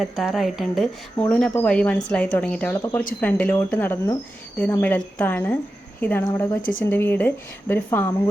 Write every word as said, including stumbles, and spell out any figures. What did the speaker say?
എത്താറായിട്ടുണ്ട്. മോളിനപ്പോൾ വഴി മനസ്സിലായി തുടങ്ങിയിട്ട് അവളപ്പോൾ കുറച്ച് ഫ്രണ്ടിലോട്ട് നടന്നു. ഇത് നമ്മുടെ അടുത്താണ്. ഇതാണ് നമ്മുടെ കൊച്ചച്ഛന്റെ വീട്. ഇതൊരു ഫാമും.